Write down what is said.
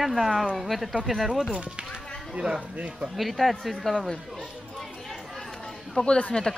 В этой толпе народу вылетает все из головы. Погода сегодня такая.